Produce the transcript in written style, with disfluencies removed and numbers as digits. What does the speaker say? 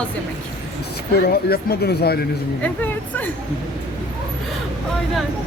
Az yemek. Spor yapmadınız haliniz bugün. Evet. Aynen.